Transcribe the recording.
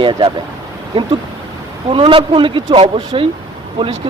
যাবে, কিন্তু কোনো না কোনো কিছু অবশ্যই পুলিশকে।